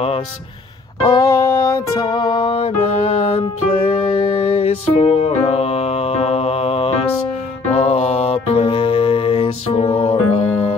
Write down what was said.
us, a time and place for us, a place for us.